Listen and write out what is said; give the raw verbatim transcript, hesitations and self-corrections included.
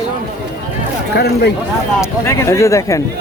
কারণ ভাই, এই যে দেখেন।